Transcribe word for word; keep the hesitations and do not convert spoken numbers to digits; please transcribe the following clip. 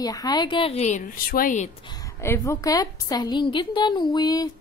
حاجة غير شوية vocab سهلين جدا. و.